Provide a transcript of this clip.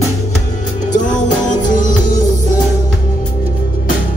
Don't want to lose them.